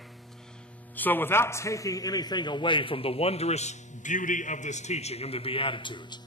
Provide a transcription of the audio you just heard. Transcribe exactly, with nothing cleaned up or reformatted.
So without taking anything away from the wondrous beauty of this teaching in the Beatitudes,